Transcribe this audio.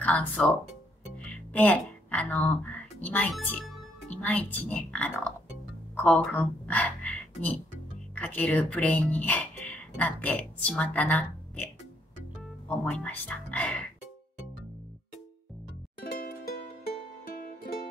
感想。で、いまいちね、興奮に欠けるプレイになってしまったなって思いました。